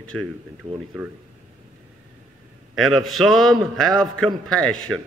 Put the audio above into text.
2 and 23. And of some have compassion.